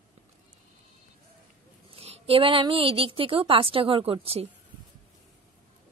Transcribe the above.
এবার আমি এই দিক থেকেও 5টা ঘর করছি।